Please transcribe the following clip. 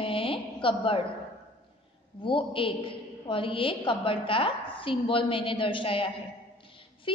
है कबड़, वो एक, और ये कबड़ का सिंबल मैंने दर्शाया है। फिर।